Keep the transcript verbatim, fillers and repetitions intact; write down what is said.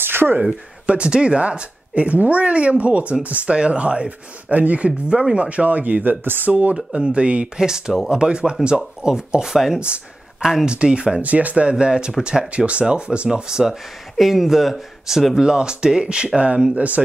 True, but to do that, it's really important to stay alive. And you could very much argue that the sword and the pistol are both weapons of offense and defense. Yes, they're there to protect yourself as an officer in the sort of last ditch, um, so